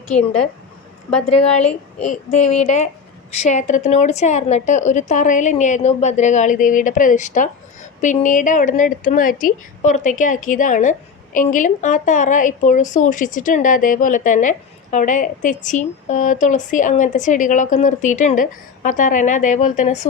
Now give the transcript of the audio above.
ഉണ്ട്. ഭദ്രകാളി ദേവിയുടെ ക്ഷേത്രത്തിനോട് ചേർന്നിട്ട് ഒരു തറയിൽ തന്നെയായിരുന്നു ഭദ്രകാളി ദേവിയുടെ പ്രതിഷ്ഠ. പിന്നീട് അവിടെ നിന്ന് എടുത്തു മാറ്റി പുറത്തേക്ക് ആക്കിയതാണ്. എങ്കിലും ആ തറ ഇപ്പോഴും സൂക്ഷിച്ചിട്ടുണ്ട്. അതേപോലെ തന്നെ അവിടെ തെച്ചിയും തുളസി അങ്ങനത്തെ ചെടികളൊക്കെ നിർത്തിയിട്ടുണ്ട്. ആ തറേനെ അതേപോലെ തന്നെ.